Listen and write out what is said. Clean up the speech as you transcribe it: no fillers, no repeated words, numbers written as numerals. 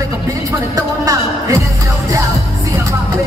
Make a bitch wanna throw 'em out, and that's no doubt. See, I'm.